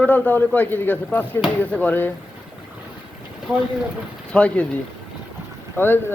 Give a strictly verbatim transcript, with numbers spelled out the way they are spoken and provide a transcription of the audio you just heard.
Total তাহলে কয় KG গেছে? পাঁচ কেজি গেছে ঘরে, ছয় কেজি। তাহলে।